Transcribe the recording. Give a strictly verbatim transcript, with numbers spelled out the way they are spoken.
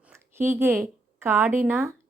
ಹೀಗೆ ಕಾಡಿನ.